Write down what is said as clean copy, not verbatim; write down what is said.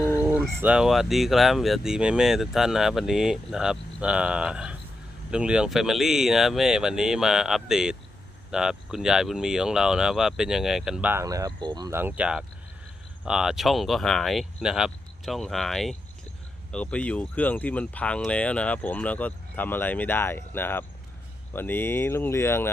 สวัสดีครับสวัสดีแม่แม่ๆทุกท่านนะครับวันนี้นะครับ ลุงเรืองแฟมิลี่นะครับแม่วันนี้มาอัปเดต นะครับคุณยายบุญมีของเรานะครับว่าเป็นยังไงกันบ้างนะครับ ผมหลังจาก ช่องก็หายนะครับ ช่องหาย เราก็ไปอยู่เครื่องที่มันพังแล้วนะครับ ผมแล้วก็ทำอะไรไม่ได้นะครับ วันนี้ลุงเรืองนะ